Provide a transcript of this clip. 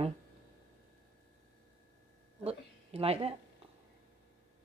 Look, you like that?